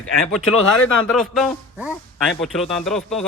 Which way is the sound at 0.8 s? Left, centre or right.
Left.